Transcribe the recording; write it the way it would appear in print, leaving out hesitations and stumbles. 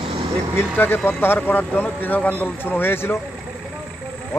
এই বিলটাকে প্রত্যাহার করার জন্য কৃষক আন্দোলন শুরু হয়েছিল।